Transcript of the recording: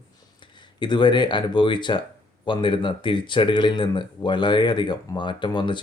ഇതുവരെ അനുഭവിച്ച വന്നിരുന്ന തിരിച്ചടികളിൽ നിന്ന് വളരെയധികം മാറ്റം വന്നു.